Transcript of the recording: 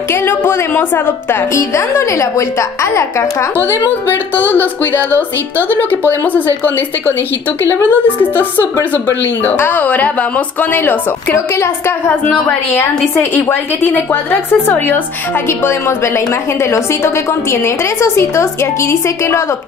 Que lo podemos adoptar. Y dándole la vuelta a la caja, podemos ver todos los cuidados y todo lo que podemos hacer con este conejito, que la verdad es que está súper, súper lindo. Ahora vamos con el oso. Creo que las cajas no varían, dice igual que tiene 4 accesorios. Aquí podemos ver la imagen del osito que contiene 3 ositos y aquí dice que lo adoptamos.